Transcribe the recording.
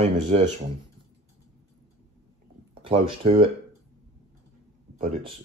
Same as this one. Close to it, but it's